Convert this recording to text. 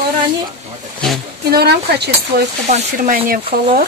Инорам качествои хубан, фирмаи Невколор.